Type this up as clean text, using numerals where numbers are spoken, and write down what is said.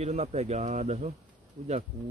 Na pegada, viu? Cuida.